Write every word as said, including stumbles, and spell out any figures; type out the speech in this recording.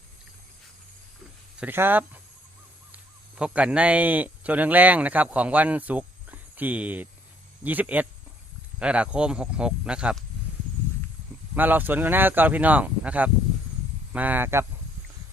สวัสดีครับ พบกันในช่วงแรงๆนะครับ ของวันศุกร์ที่ ยี่สิบเอ็ด กรกฎาคม หกสิบหก นะครับ มาเราสวนกันหน้าเกาพี่น้องนะครับ มากับ